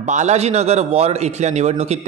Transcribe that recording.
Balajinagar ward इथल्या निवडणुकीत.